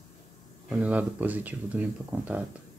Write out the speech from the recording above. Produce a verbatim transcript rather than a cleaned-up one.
Olha o lado positivo do limpa-contato.